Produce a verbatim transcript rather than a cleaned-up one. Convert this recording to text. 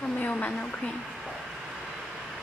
我没有馒头 queen。